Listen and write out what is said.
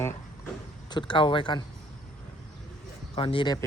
ชุดเก่าไว้ก่อน ก่อนที่ได้ไป